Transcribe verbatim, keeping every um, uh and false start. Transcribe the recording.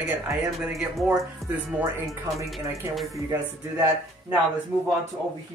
Again, I am gonna get more. There's more incoming, and I can't wait for you guys to do that. Now, let's move on to over here.